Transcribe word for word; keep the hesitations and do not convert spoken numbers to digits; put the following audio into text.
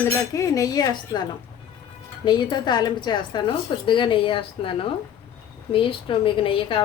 ఇందులోకి నెయ్యి వేస్తున్నాను. నెయ్యితో తాలింపు చేస్తాను. కొద్దిగా నెయ్యి వేస్తున్నాను. మీ ఇష్టం, మీకు నెయ్యి కావాలి.